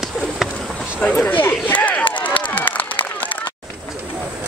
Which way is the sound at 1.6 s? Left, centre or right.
Left.